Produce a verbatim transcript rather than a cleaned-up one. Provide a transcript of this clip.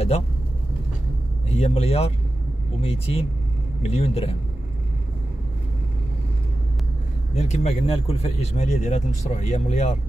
هذا هي مليار ومئتين مليون درهم. لأن كما قلنا الكلفة الاجمالية ديال هذا المشروع هي مليار.